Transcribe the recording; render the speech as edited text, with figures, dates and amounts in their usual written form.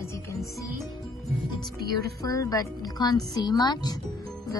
As you can see, it's beautiful, but you can't see much.